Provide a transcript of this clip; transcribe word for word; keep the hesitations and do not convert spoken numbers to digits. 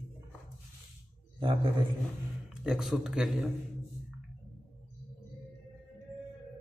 यहाँ पे देखिए एक सूत के लिए।